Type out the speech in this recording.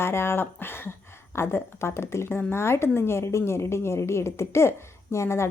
ധാരാളം അത് പാത്രത്തിലിട്ട് നന്നായിട്ടൊന്ന് ഞെരടി ഞെരടി ഞെരടി എടുത്തിട്ട് ഞാനത്.